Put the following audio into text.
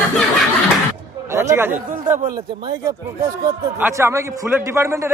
আচ্ছা ঠিক আছে, তুলতে বলেছে, মাইকে প্রকাশ করতে। আচ্ছা, আমরা কি ফুলের ডিপার্টমেন্টে?